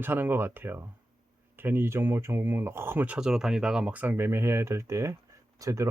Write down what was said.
괜찮은 것 같아요. 괜히 이 종목 저 종목 너무 찾으러 다니다가 막상 매매해야 될 때 제대로.